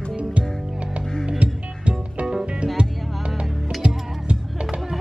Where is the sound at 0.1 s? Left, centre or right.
Right.